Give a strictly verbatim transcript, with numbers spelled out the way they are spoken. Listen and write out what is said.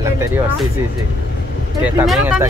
El anterior, sí, sí, sí. El que también está.